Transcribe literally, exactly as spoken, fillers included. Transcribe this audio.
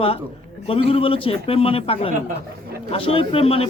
কবিগুরু বলেছে প্রেম মানে পাগলামি। আসলে প্রেম মানে।